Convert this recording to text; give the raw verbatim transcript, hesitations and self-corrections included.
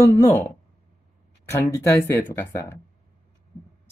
の管理体制とかさ、